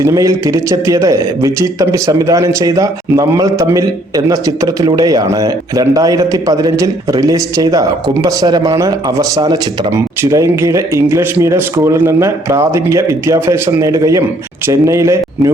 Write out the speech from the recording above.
സിനിമയിൽ തിരിച്ചെത്തിയത് വിജയ് തമ്പി സംവിധാനം ചെയ്ത നമ്മൾ തമ്മിൽ എന്ന ചിത്രത്തിലൂടെയാണ്. 2015 റിലീസ് ചെയ്ത കുമ്പസാരമാണ് അവസാന ചിത്രം. ചിറയിൻകീഴ് ഇംഗ്ലീഷ് മീഡിയം സ്കൂളിൽ നിന്ന് പ്രാഥമിക വിദ്യാഭ്യാസം നേടുകയും ചെന്നൈയിലെ ന്യൂ